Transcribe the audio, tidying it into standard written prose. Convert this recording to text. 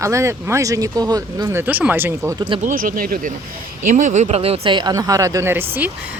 Але майже нікого, ну не то, що майже нікого, тут не було жодної людини. І ми вибрали оцей Ангара Донерсі.